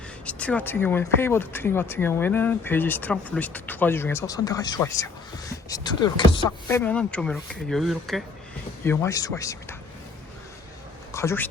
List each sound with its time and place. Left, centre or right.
0.3 s speech: centre
11.1 s speech: centre